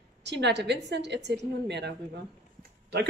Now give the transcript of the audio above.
Teamleiter Vincent erzählt Ihnen nun mehr darüber. Danke.